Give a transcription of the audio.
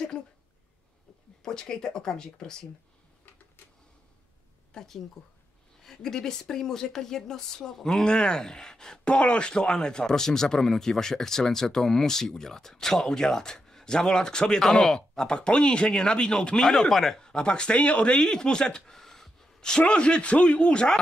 Řeknu, počkejte okamžik, prosím. Tatínku, kdybys prý mu řekl jedno slovo. Ne, polož to, Aneto. Prosím za prominutí, vaše excelence to musí udělat. Co udělat? Zavolat k sobě toho? Ano. A pak poníženě nabídnout mír? Ano, pane. A pak stejně odejít muset složit svůj úřad?